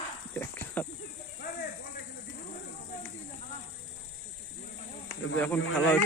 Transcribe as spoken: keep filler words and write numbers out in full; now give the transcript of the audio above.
এই যে এখন খেলা।